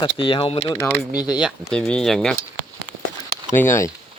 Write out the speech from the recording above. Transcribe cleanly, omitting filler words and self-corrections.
สตรีเฮามนุษย์เฮามีจะเอี้ยะ จะมีอย่างนัก ง่ายๆ